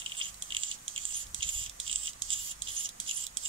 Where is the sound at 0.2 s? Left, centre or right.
Centre.